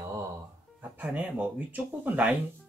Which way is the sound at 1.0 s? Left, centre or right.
Centre.